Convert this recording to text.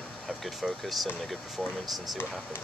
Have good focus and a good performance and see what happens.